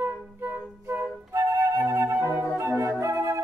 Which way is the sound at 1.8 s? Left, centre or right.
Right.